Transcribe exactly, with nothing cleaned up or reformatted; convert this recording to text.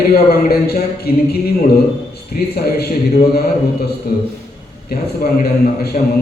हिरव्या बांगड्यांच्या किनकिनीमुळं स्त्रीचं आयुष्य हिरवगार होत असतं. त्याच बांगड्यांना अशा.